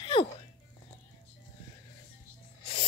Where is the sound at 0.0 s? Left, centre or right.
Centre.